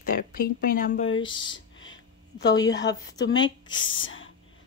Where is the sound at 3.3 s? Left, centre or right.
Left.